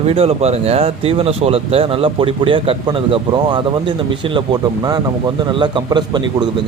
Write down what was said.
வீடியோவில் பாருங்கள், தீவன சோளத்தை நல்லா பொடி பொடியாக கட் பண்ணதுக்கப்புறம் அதை வந்து இந்த மிஷினில் போட்டோம்னா நமக்கு வந்து நல்லா கம்ப்ரஸ் பண்ணி கொடுக்குதுங்க.